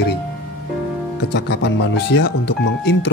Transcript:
Kecakapan manusia untuk